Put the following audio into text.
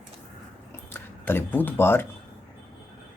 তাহলে বুধবার।